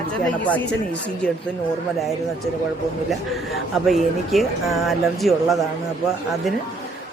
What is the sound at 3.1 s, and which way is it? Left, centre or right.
Speech, centre.